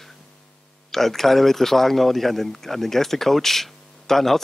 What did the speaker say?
Dann keine weiteren Fragen noch nicht an den Gästecoach. Dann herzlichen